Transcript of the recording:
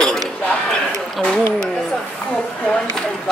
Ooh.